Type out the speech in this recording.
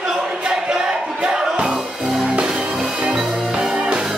Ninguém quer que quero.